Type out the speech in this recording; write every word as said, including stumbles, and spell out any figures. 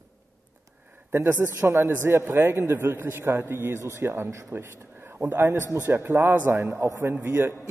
Denn das ist schon eine sehr prägende Wirklichkeit, die Jesus hier anspricht. Und eines muss ja klar sein, auch wenn wir